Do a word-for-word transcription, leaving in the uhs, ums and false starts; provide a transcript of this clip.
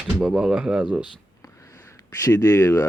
Baba, Allah razı olsun. Bir şey değil.